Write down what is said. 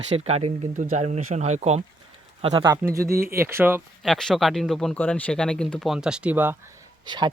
ঘাসের কাটিং কিন্তু জার্মিনেশন হয় কম। অর্থাৎ আপনি যদি 100 কাটিং রোপণ করেন, সেখানে কিন্তু 50টি বা 60।